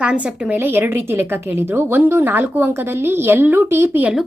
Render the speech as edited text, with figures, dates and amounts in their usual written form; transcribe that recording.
Concept ಮೇಲೆ ಎರಡು ರೀತಿ ಲೆಕ್ಕ ಕೇಳಿದ್ರು. ಒಂದು 4 ಅಂಕದಲ್ಲಿ ಎಲ್ಲೂ TPಯಲ್ಲೂ.